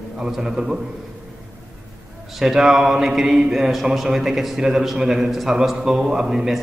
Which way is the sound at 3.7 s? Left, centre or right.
Centre.